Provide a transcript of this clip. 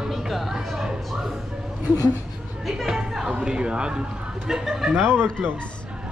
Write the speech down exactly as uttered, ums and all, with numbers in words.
Amiga. Obrigado. Now we're close.